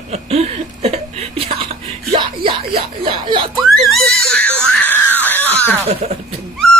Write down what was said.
Ya, ya, ya, ya, ya.